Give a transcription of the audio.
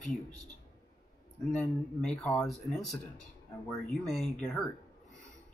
Confused, and then may cause an incident where you may get hurt.